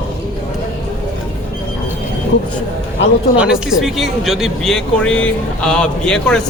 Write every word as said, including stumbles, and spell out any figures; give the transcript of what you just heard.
খুব আলোচনা অনেস্টলি হচ্ছে। স্পিকিং, যদি বিয়ে করি, আহ, বিয়ে করে।